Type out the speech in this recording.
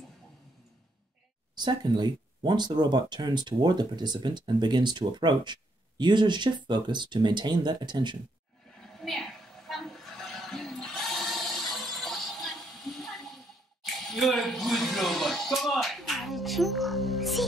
Secondly, once the robot turns toward the participant and begins to approach, users shift focus to maintain that attention. Come here. Come. You're a good robot. Come on. See.